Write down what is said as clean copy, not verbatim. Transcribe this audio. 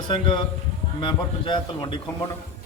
Singh, member panchayat Talwandi Khuman.